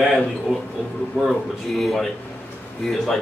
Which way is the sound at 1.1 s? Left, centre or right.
Centre.